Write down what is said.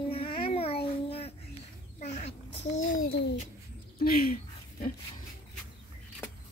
Namanya Baki.